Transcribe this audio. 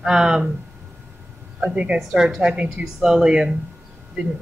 I think I started typing too slowly and didn't